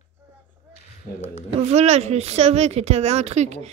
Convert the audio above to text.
Voilà, je savais que t'avais un truc.